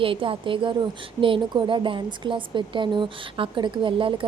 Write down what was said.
అయితే అత్తయ్య గారు, నేను కూడా డ్యాన్స్ క్లాస్ పెట్టాను, అక్కడికి వెళ్ళాలి.